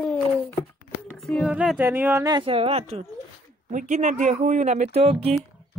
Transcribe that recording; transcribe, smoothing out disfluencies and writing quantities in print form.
Si ulete nionyeshe watu. Mwingine ndio huyu na mitungi.